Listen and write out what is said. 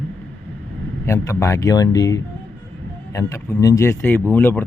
ఎంత భాగ్యం అండి, ఎంత పుణ్యం చేస్తే ఈ భూమిలో.